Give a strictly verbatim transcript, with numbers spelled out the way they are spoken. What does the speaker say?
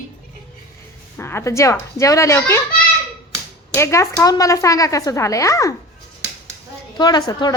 हा, आता जेवा. जेवलाले. ओके, एक घास खाऊन मला सांगा कसं झालंय. हा, थोडंसं थोडं.